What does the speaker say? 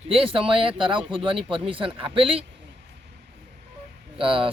તે સમયે તળાવ ખોદવાની પરમિશન આપેલી.